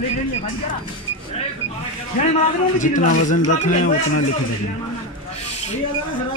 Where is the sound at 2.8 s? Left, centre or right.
Left.